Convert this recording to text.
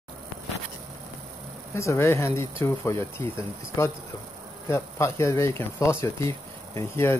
It's a very handy tool for your teeth, and it's got a part here where you can floss your teeth, and here.